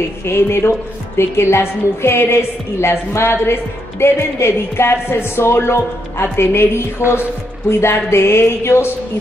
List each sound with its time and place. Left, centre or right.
0.2 s a woman's voice: left